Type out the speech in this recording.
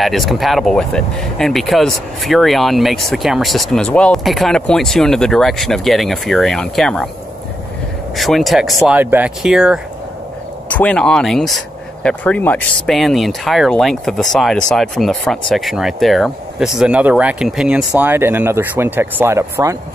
That is compatible with it. And because Furrion makes the camera system as well, it kind of points you into the direction of getting a Furrion camera. Schwintek slide back here, twin awnings that pretty much span the entire length of the side aside from the front section right there. This is another rack and pinion slide and another Schwintek slide up front.